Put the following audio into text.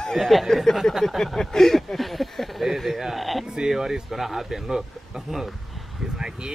Yeah. There they are. See what is gonna happen. Look, look. It's like.